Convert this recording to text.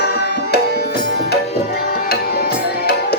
(no speech)